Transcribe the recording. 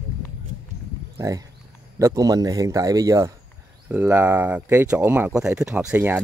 Đây, đất của mình hiện tại bây giờ là cái chỗ mà có thể thích hợp xây nhà.